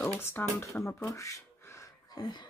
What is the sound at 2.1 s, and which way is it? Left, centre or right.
Speech, left.